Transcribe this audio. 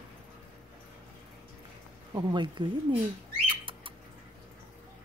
Oh my goodness.